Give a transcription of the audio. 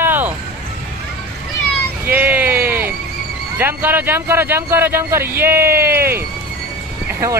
ये जंप करो, जंप करो, जंप करो, जंप करो। ये।